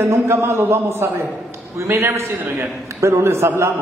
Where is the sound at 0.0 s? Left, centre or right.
Right.